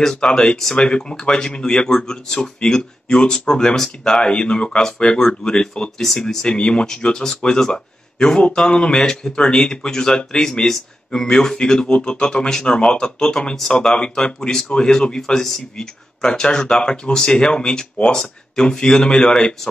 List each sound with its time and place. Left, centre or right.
0.0 s speech: centre
13.6 s speech: centre